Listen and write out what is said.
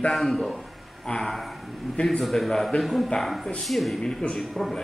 Limitando all'utilizzo del contante si elimini così il problema.